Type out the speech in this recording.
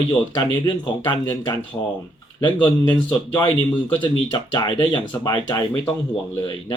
โยชน์กันในเรื่องของการเงินการทอง และเงินสดย่อยในมือก็จะมีจับจ่ายได้อย่างสบายใจไม่ต้องห่วงเลยนะ